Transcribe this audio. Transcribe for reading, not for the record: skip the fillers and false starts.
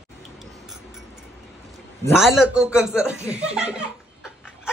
झालं कोकम सर.